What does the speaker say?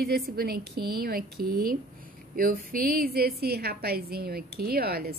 Fiz esse bonequinho aqui. Eu fiz esse rapazinho aqui, olha.